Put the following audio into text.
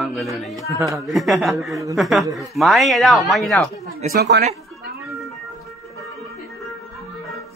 माई जाओ, माई जाओ। इसमें कौन है?